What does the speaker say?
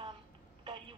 That you.